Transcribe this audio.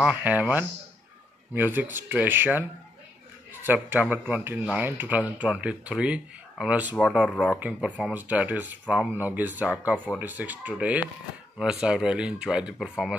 Heaven Music Station, September 29, 2023. And what a rocking performance that is from Nogizaka 46 today. I really enjoyed the performance.